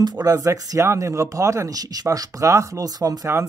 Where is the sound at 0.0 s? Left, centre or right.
Right.